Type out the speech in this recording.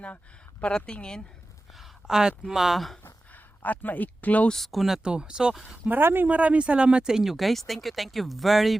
Na paratingin at ma-close ko na to. So, maraming maraming salamat sa inyo, guys. Thank you, thank you very